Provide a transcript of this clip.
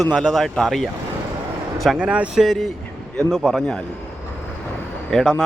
നല്ലതായിട്ടറിയാം. ചങ്ങനാശ്ശേരി എന്ന് പറഞ്ഞാൽ.